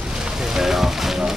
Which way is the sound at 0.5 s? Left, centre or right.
Centre.